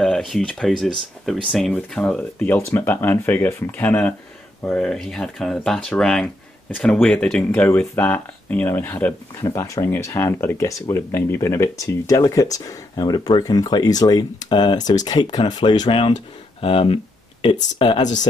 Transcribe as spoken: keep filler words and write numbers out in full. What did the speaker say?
Uh, huge poses that we've seen with kind of the ultimate Batman figure from Kenner, where he had kind of the Batarang. It's kind of weird they didn't go with that, you know, and had a kind of Batarang in his hand, but I guess it would have maybe been a bit too delicate and would have broken quite easily. Uh, so his cape kind of flows round. Um, it's, uh, as I said,